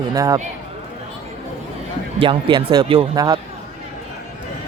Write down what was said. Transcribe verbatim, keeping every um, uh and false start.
นะครับ ยังเปลี่ยนเสิร์ฟอยู่นะครับ